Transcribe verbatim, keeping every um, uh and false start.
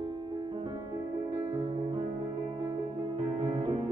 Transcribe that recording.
(no speech)